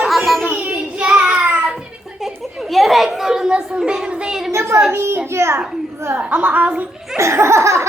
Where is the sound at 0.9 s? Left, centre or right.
Right.